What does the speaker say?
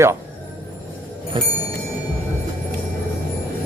Ja.